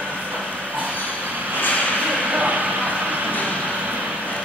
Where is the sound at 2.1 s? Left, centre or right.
Right.